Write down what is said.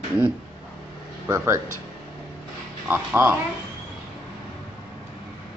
Perfect. Aha.